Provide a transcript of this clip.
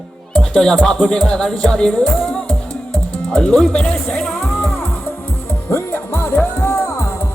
เจ้าอย่าฟ้าพื้นเพลงอะไรกันที่ชอบดีเลย ลุยไปได้เสนา เฮ้ยมาเด้อ